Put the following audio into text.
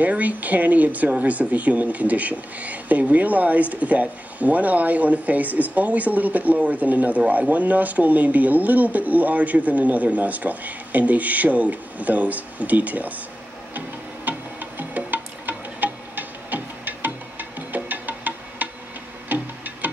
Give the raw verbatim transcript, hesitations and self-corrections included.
Very canny observers of the human condition. They realized that one eye on a face is always a little bit lower than another eye. One nostril may be a little bit larger than another nostril. And they showed those details.